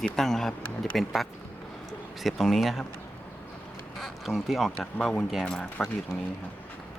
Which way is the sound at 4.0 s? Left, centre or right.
Centre.